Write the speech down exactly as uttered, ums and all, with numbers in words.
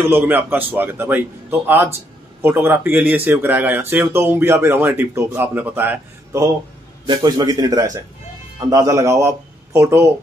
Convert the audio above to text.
Vlog में आपका स्वागत है भाई। तो आज फोटोग्राफी के लिए सेव कराएगा यहाँ, सेव तो भी आप हमारे टिप टॉप आपने पता है। तो देखो इसमें कितनी ड्रेस है, अंदाजा लगाओ आप। फोटो।